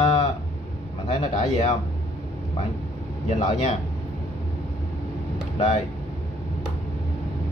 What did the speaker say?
Bạn thấy nó trả về không? Bạn nhìn lại nha. Đây.